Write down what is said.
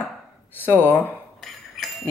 So.